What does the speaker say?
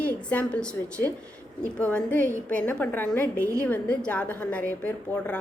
Examples வச்சு இப்போ என்ன பண்ணுறாங்கன்னா, டெய்லி வந்து ஜாதகம் நிறைய பேர் போடுறாங்க.